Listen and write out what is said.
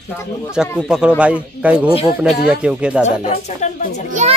चक्कू पकड़ो भाई, कहीं घूप उप न दिया केहू के दादा ले।